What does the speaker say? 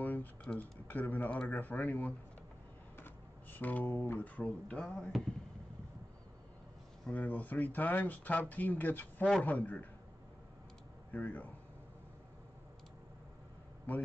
Coins, because it could have been an autograph for anyone. So let's roll the die. We're going to go 3 times. Top team gets 400. Here we go. Money.